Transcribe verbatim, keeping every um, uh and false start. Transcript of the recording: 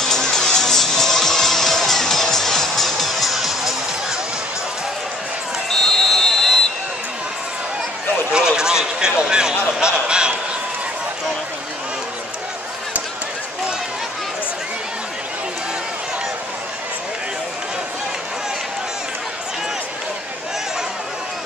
Noah Giroux's kick sails out of bounds.